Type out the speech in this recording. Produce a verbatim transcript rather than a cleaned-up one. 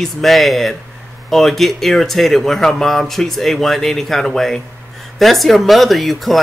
Mad or get irritated when her mom treats A one any kind of way. That's your mother, you clown.